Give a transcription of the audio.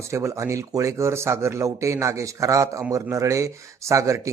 Constable Anil Kolekar, Sagar Lavate, Nagesh Kharat, Amar Narale, Sagar.